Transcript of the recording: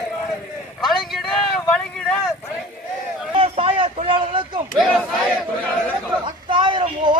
வழங்கிடு, வழங்கிடு. விவசாய தொழிலாளர்களுக்கும் 10,000.